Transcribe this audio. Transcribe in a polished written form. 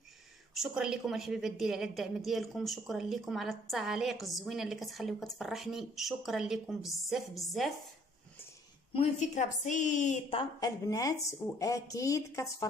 شكرا لكم الحبيبات ديالي على الدعم ديالكم، شكرا لكم على التعاليق الزوينة اللي كتخليو كتفرحني، شكرا لكم بزاف بزاف. المهم فكرة بسيطة البنات وأكيد كتفرح.